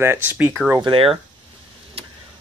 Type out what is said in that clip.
That speaker over there.